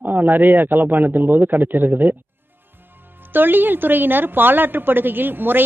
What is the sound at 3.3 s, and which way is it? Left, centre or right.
A woman's voice, right.